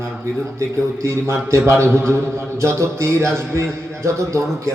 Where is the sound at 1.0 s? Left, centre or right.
Right.